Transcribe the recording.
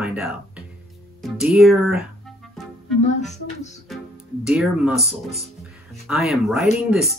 Find out. Dear Muscles. Dear Muscles, I am writing this